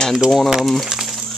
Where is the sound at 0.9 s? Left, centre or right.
Centre.